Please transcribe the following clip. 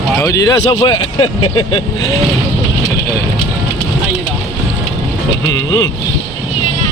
เอาดีเด้อโซเฟอร์ ได้อยู่ดอก อื้อหือ